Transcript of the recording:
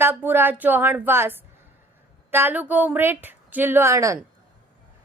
પ્રતાપપુરા, ચૌહાણવાસ, તાલુકો ઉમરેઠ, જિલ્લો આણંદ.